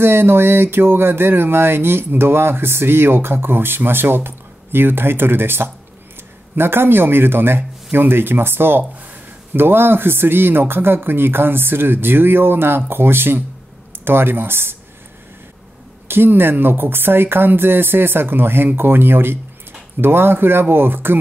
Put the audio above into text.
税の影響が出る前にドワーフ3を確保しましょうというタイトルでした。中身を見るとね、読んでいきますと、ドワーフ3の価格に関する重要な更新とあります。近年の国際関税政策の変更により、ドワーフラボを含む